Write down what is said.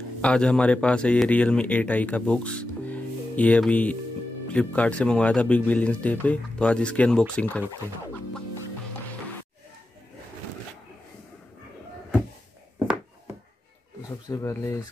आज हमारे पास है ये Realme 8i का बॉक्स। ये अभी फ्लिपकार्ट से मंगवाया था big billions day पे, तो आज इसकी अनबॉक्सिंग करते हैं। तो सबसे पहले।